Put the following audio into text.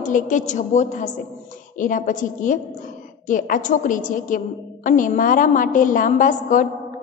એટલે કે ઝભ્ભો થશે. એના પછી કહે કે આ છોકરી છે કે અને મારા માટે લાંબા સ્કર્ટ.